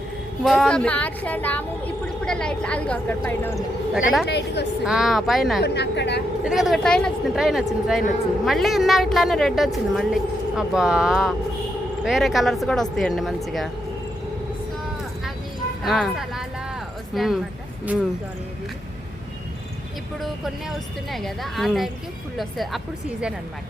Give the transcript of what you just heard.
బాగుంది. March and ఆము ఇప్పుడిప్పుడే లైట్లు, అదిగో అక్కడ పైన ఉంది. ఎక్కడ? లైట్ లైట్ గా వస్తుంది. పైన. కొన్ని అక్కడ. ఇదిగో ట్రైన్ వచ్చింది, ట్రైన్ వచ్చింది, ట్రైన్ వచ్చింది. మళ్ళీ ఇందాక ఇట్లానే రెడ్ వచ్చింది మళ్ళీ. అబ్బా, వేరే కలర్స్ కూడా వస్తాయండి మంచిగా. సో అది flowers అలా అలా వస్తాయి అన్నమాట. సారీ, ఇది ఇప్పుడు కొన్ని వస్తున్నాయి కదా, ఆ టైంకి ఫుల్ వస్తుంది, అప్పుడు సీజన్ అన్నమాట.